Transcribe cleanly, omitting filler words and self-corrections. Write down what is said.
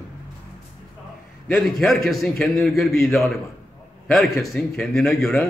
Dedi ki herkesin kendine göre bir ideali var. Herkesin kendine göre.